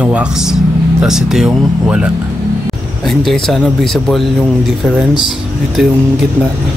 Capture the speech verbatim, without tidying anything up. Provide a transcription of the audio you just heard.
Yung wax, tapos ito yung wala. Ayun guys, ano, visible yung difference. Ito yung gitna.